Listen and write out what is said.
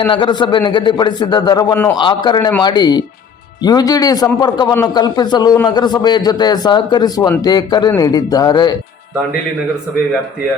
ನಗರಸಭೆ ನಿಗದಿಪಡಿಸಿದ ದರವನ್ನು ಆಕರಣೆ ಮಾಡಿ ಯುಜಿಡಿ ಸಂಪರ್ಕವನ್ನು ಕಲ್ಪಿಸಲು ನಗರಸಭೆಯ ಜೊತೆ ಸಹಕರಿಸುವಂತೆ ಕರೆ ನೀಡಿದ್ದಾರೆ. ದಾಂಡೇಲಿ ನಗರಸಭೆ ವ್ಯಾಪ್ತಿಯ.